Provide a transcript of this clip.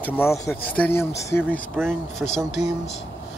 Tomorrow starts Stadium Series Spring for some teams.